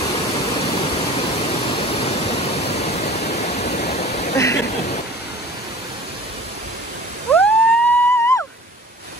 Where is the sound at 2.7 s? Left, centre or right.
Centre.